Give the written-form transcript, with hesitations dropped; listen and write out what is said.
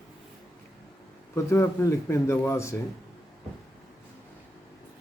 প্রথমে আপনি লিখবেন দেওয়া আছে।